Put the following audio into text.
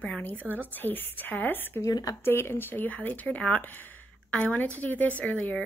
Brownies a little taste test, give you an update and show you how they turned out. I wanted to do this earlier.